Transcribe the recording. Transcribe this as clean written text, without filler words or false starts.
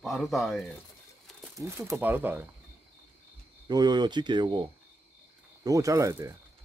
빠르다. 우수도 빠르다. 요 집게 요거 잘라야 돼.